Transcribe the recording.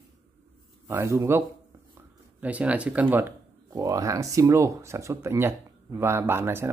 Đấy, zoom gốc. Đây sẽ là chiếc căn vợt của hãng Shimano sản xuất tại Nhật và bản này sẽ là.